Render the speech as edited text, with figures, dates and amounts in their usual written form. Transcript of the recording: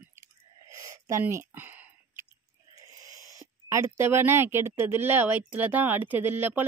தண்ணி. அடுத்தவனை கெடுத்ததில்லை, வயிற்றுல தான் அடித்ததில்லை போல.